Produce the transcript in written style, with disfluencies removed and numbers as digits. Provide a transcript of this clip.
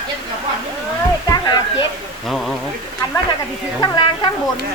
เอ้ยจ้า57 เอาเอาเอา อันว่าทางกติถือทั้งล่างทั้งบน